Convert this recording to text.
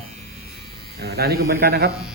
ด้านนี้ก็เหมือนกันนะครับ